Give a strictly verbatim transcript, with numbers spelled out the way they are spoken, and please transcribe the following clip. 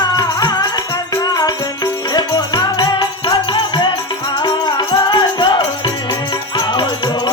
કાંતાબેન એ બોલાવે કંસાબેન આવજો રે. આવજો.